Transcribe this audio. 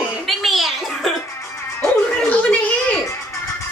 Big man. Oh, look at him moving their head.